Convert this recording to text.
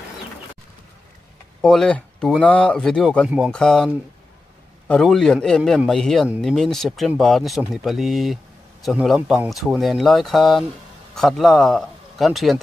Awle, tuna video kan hmuh ang khan rul lian em em mai hian nimin September ni 24 chawhnu lampang chhun en lai khan Khatla kan thiante.